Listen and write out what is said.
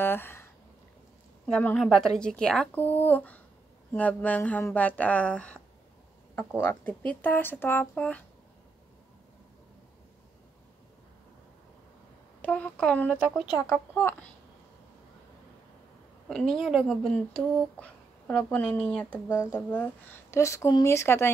Nggak menghambat rezeki aku, nggak menghambat aku aktivitas atau apa. Toh kalau menurut aku cakep kok. Ininya udah ngebentuk, walaupun ininya tebal-tebal. Terus kumis katanya.